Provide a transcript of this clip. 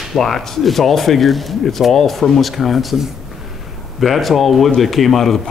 Lots. It's all figured. It's all from Wisconsin. That's all wood that came out of the